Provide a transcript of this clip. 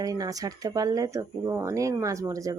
না ছাড়তে পারলে তো পুরো অনেক মাছ মরে যাবে।